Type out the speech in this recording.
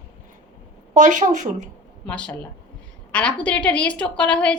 পয়সা উসুল। মাশাল্লাহ। আর আপুদের এটা রিস্টক করা হয়েছে।